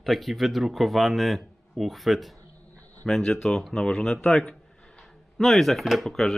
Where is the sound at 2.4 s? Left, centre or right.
Right.